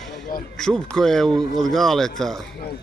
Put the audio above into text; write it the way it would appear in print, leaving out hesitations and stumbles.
Čupko je od Galeta.